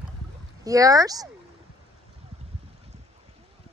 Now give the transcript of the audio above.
Yours?